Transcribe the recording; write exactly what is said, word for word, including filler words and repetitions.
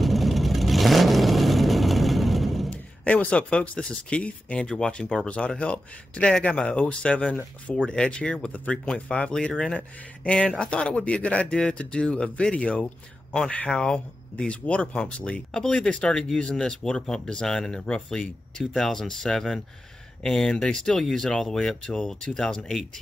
Hey, what's up, folks? This is Keith, and you're watching Barber's Auto Help. Today I got my oh seven Ford Edge here with a three point five liter in it, and I thought it would be a good idea to do a video on how these water pumps leak. I believe they started using this water pump design in roughly two thousand seven, and they still use it all the way up till two thousand eighteen.